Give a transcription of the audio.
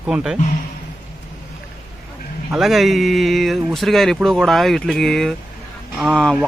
ఎక్కువ ఉంటాయి. అలాగే ఈ ఉసిరికాయలు ఎప్పుడూ కూడా వీటికి.